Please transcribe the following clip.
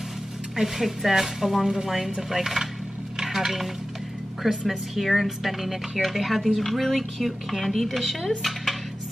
I picked up along the lines of like having Christmas here and spending it here. They had these really cute candy dishes.